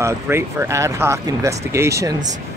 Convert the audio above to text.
Great for ad hoc investigations.